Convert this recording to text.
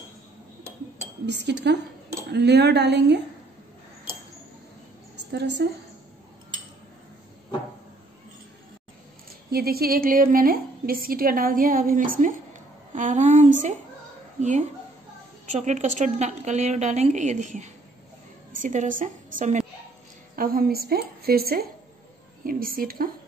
Biscuit का layer डालेंगे इस तरह से। ये देखिए, एक लेयर मैंने बिस्किट का डाल दिया। अब हम इसमें आराम से ये चॉकलेट कस्टर्ड का लेयर डालेंगे। ये देखिए, इसी तरह से सब में। अब हम इस पे फिर से ये बिस्किट का।